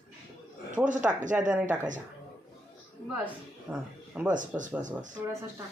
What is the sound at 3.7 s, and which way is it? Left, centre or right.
Speech, centre.